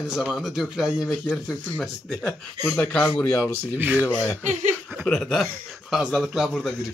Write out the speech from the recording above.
Aynı zamanda dökülen yemek yere dökülmesin diye burada kanguru yavrusu gibi yeri var yani. Burada fazlalıklar burada birikiyor.